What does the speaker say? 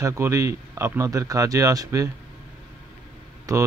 আশা করি আপনাদের কাজে আসবে। তো।